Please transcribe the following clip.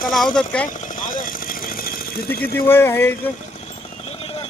त्याला अवधात का? किती किती वय आहे याचं?